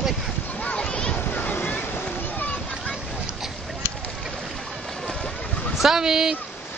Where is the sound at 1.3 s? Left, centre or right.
Left.